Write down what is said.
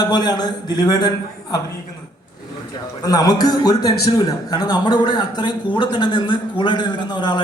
പോലെയാണ് ദിലീപേട്ടൻ അഭിനയിക്കുന്നത്. അപ്പൊ നമുക്ക് ഒരു ടെൻഷനുമില്ല, കാരണം നമ്മുടെ കൂടെ അത്രയും കൂടെ തന്നെ നിന്ന് കൂളായിട്ട് നിൽക്കുന്ന ഒരാളാണ്.